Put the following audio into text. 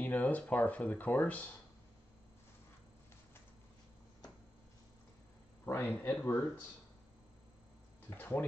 Dinos, par for the course. Brian Edwards to 20.